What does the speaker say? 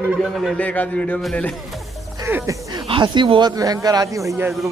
Video में ले ले, एक आध वीडियो में ले ले। हंसी बहुत भयंकर आती भैया इसको।